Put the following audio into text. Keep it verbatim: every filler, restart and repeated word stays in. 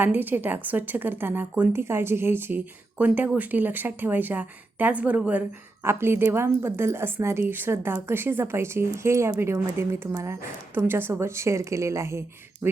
चांदीचे टाक स्वच्छ करताना कोणती काळजी घ्यायची, कोणत्या गोष्टी लक्षात ठेवायच्या, त्याचबरोबर आपली देवांबद्दल असणारी श्रद्धा कशी जपायची हे या व्हिडिओमध्ये मी तुम्हाला तुमच्यासोबत शेअर केलेलं आहे.